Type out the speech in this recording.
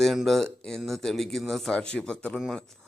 എന്ന് തെളിയിക്കുന്ന സാക്ഷ്യപത്രങ്ങൾ.